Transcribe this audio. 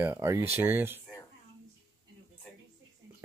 Are you serious?